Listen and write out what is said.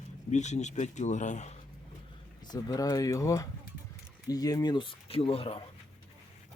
Більше ніж 5 кілограмів. Забираю його, і є мінус кілограм.